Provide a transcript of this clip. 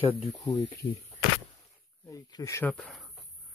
4 du coup avec les chapes.